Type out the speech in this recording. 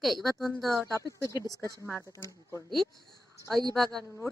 Okay, ಇವತ್ತೊಂದು topic ಬಗ್ಗೆ discussion ಮಾಡ್ಬೇಕಂತ ಅಂದ್ಕೊಂಡು ಇವಾಗ ನೀವು.